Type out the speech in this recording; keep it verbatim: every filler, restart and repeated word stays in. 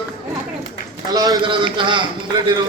ಕಲಾವಿದರಾದಂತಹ ಮುನ್ರೆಡ್ಡಿರವರು.